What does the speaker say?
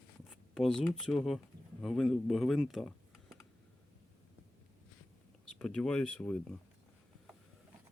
В пазу цього гвинта. Сподіваюсь, видно.